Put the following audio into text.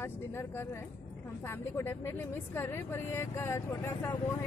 आज डिनर कर रहे हैं। हम फैमिली को डेफिनेटली मिस कर रहे हैं, पर ये एक छोटा सा वो है।